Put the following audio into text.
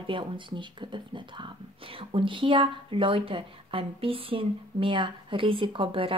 Wir uns nicht geöffnet haben. Und hier, Leute, ein bisschen mehr Risikobereitschaft.